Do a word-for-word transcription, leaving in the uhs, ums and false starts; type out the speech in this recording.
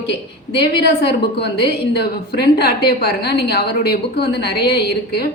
Okay, Deviraj sir book வந்து இந்த front அட்டையை பாருங்கள் நீங்கள். அவருடைய புக்கு வந்து நிறைய இருக்குது.